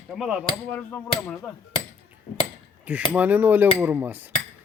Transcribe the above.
Kemal abi, bu var yüzünden vurayım bana da. Düşmanın öyle vurmaz.